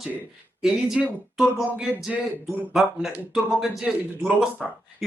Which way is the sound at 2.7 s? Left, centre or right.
Centre.